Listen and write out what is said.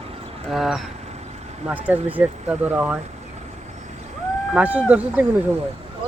মাছ টাছ বেশি একটা ধরা হয়। মাছ টাছ ধরছিস নি কোনো সময়?